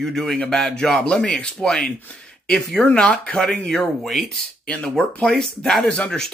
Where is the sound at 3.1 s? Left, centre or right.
Left.